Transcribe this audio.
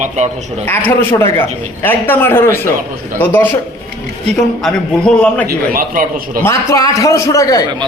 মাত্র 1800 টাকা। 1800 টাকা। জি ভাই। একদম 1800। একদম 1800 টাকা। তো দর্শক, কি কোন আমি ভুল বললাম নাকি ভাই? জি ভাই, মাত্র 1800 টাকা। মাত্র 1800 টাকায়। ভাই।